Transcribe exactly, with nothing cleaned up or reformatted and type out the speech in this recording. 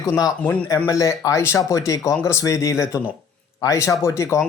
മുൻ M L A Ayisha Potti Congress വേദിയിലെത്തുന്നു. Ayisha Potti Congress.